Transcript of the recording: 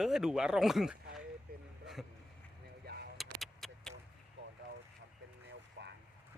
ดูอารมณ์ ใช้เป็นร่องแนวยาวนะครับแต่ก่อนเราทำเป็นแนวขวาง